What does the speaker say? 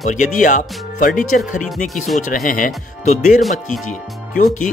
और यदि आप फर्नीचर खरीदने की सोच रहे हैं तो देर मत कीजिए, क्योंकि